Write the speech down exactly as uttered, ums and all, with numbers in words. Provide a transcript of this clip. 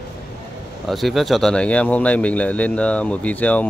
À, xin phép chào toàn thể anh em, hôm nay mình lại lên một video.